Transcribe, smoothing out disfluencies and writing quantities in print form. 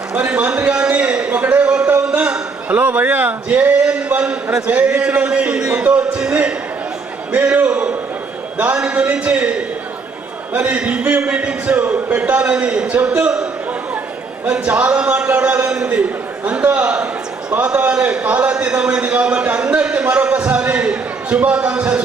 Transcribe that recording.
మరి మంత్రి గారిని ఒకటే కోరుతా ఉన్నా. హలో భయ్యా. JN1 అరే, స్పీచ్ నడుస్తుంది. కొత్త వచ్చింది, మీరు దాని గురించి మరి రివ్యూ మీటింగ్స్ పెట్టాలని చెప్తూ, మరి చాలా మాట్లాడాలని ఉంది, అంతా పాత వారే కాలాతీతమైంది కాబట్టి అందరికీ మరొకసారి శుభాకాంక్షలు.